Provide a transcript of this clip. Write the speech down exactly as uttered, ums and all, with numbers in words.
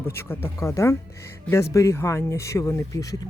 Бочка така, да? Для зберігання, що вони пишуть?